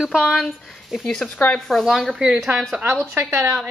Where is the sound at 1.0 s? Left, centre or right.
Centre.